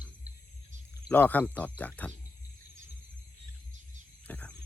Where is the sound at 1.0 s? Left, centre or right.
Centre.